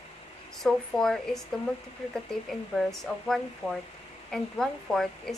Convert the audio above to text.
So 4 is the multiplicative inverse of 1/4, and 1/4 is